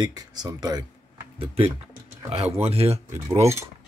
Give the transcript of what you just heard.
Leak sometime. The pin. I have one here, it broke.